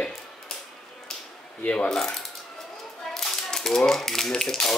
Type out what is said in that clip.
ये वाला। तो मैंने इसे कवर।